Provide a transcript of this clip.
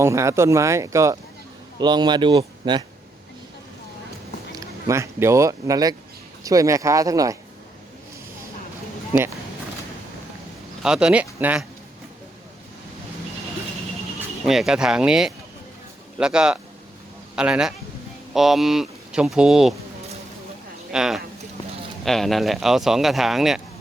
องหาต้นไม้ก็ ลองมาดูนะ มาเดี๋ยวนาเล็กช่วยแม่ค้าสักหน่อย เนี่ย เอาตัวนี้นะ เนี่ยกระถางนี้ แล้วก็ อะไรนะ ออมชมพู นั่นแหละเอาสองกระถางเนี่ย